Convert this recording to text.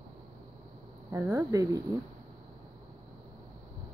Hello, baby.